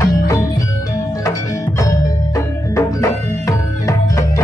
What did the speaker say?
(no speech)